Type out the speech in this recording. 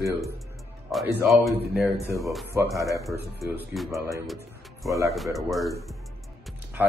Feels. It's always the narrative of fuck how that person feels, excuse my language, for lack of better words. How